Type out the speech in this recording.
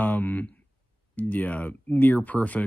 Yeah, near perfect.